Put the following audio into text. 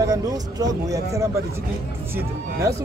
Saka ndo struggle yaticharamba tichiita nhasi.